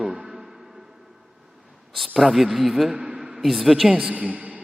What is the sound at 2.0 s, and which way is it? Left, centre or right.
Speech, centre.